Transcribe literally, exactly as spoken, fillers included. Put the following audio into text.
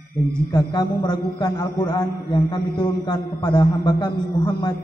Dan jika kamu meragukan Al-Quran yang kami turunkan kepada hamba kami Muhammad.